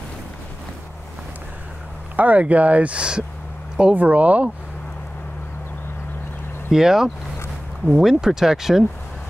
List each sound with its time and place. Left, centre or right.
2.1 s speech: right
6.7 s speech: centre